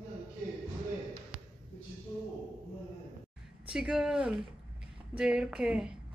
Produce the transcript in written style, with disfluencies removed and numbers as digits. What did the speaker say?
지금 이제 이렇게.